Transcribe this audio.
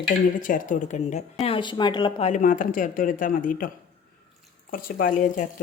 ഇങ്ങോട്ട് ചേർത്ത് കൊടുക്കുന്നുണ്ട്. ആവശ്യമായിട്ടുള്ള പാല് മാത്രം ചേർത്ത് കൊടുത്താൽ മതി കേട്ടോ. കുറച്ച് പാല് ഞാൻ ചേർത്ത്.